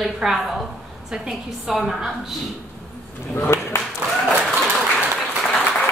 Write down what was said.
Proud of. So thank you so much.